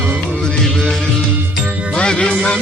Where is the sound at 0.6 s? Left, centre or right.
Centre.